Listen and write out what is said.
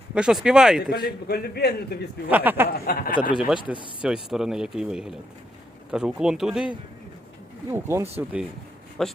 Ви що, співаєте? Колыбельну тобі співаю, так? Оце, друзі, бачите, з цієї сторони який вигляд. Кажу, уклон туди і уклон сюди. Бачите?